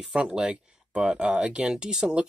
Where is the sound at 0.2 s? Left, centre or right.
Right.